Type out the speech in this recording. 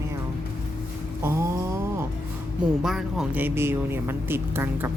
ไม่เอา อ๋อ หมู่บ้านของยายเบลเนี่ยมันติดกันกับ